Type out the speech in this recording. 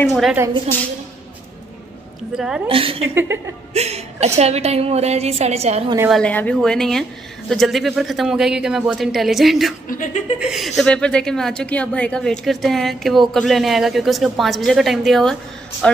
Time हो रहा है, टाइम भी खाना जरा। अच्छा, अभी टाइम हो रहा है जी 4:30 होने वाले हैं, अभी हुए नहीं हैं। तो जल्दी पेपर ख़त्म हो गया क्योंकि मैं बहुत इंटेलिजेंट हूँ। तो पेपर देके मैं आ चुकी हूँ। अब भाई का वेट करते हैं कि वो कब लेने आएगा, क्योंकि उसका 5 बजे का टाइम दिया हुआ है और।